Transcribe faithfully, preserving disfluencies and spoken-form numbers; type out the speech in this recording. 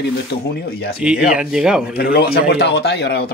Viendo esto en junio y ya sí Y, y han llegado. Y- y Pero luego se han vuelto a ahí- agotar y ahora otra.